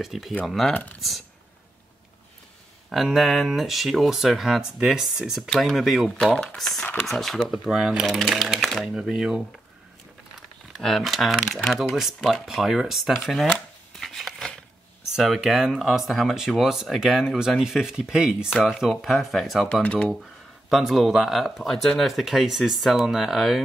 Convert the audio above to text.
50p on that. And then she also had this. It's a Playmobil box. It's actually got the brand on there, Playmobil. And it had all this like pirate stuff in it. So again, asked her how much it was. Again, it was only 50p. So I thought, perfect, I'll bundle all that up. I don't know if the cases sell on their own.